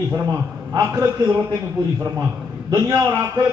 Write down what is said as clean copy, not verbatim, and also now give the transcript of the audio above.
फरमा, आखिरत की ज़रूरतें भी पूरी फरमा, दुनिया और आखिरत।